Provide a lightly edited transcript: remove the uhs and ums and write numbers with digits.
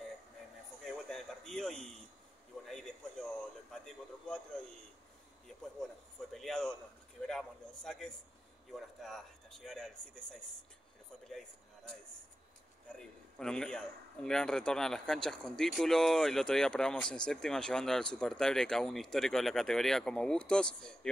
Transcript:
Me enfoqué de vuelta en el partido y bueno, ahí después lo empaté 4-4 y después, bueno, fue peleado, nos quebramos los saques y bueno, hasta llegar al 7-6. Pero fue peleadísimo, la verdad es terrible. Bueno, un gran retorno a las canchas con título. El otro día probamos en séptima llevando al super tiebreak a un histórico de la categoría como Bustos. Sí.